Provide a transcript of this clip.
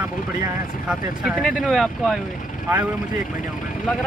बहुत बढ़िया है, सिखाते अच्छा है। कितने दिन हुए आपको आए हुए? आए हुए मुझे 1 महीने हो गए। लग रहा।